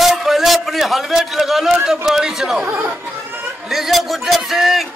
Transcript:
पहले अपनी हेलमेट लगा लो तब गाड़ी चलाओ। लीजिए गुज्जर सिंह।